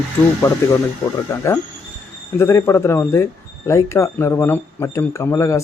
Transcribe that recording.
2 படத்துக்கு வந்து போட்டிருக்காங்க. இந்த திரைப்படத்தில் வந்து லைக்கா நிறுவனம் மற்றும் கமலஹாசன்.